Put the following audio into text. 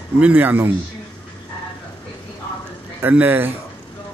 Me nuanom, ɛnnɛ.